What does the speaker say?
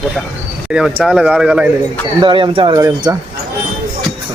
போட்டான். சரியா மச்சான்? இல்லை வேறு காலம் இந்த மச்சான்? இந்த கடையா மச்சான், வேறு கடையா மச்சான்?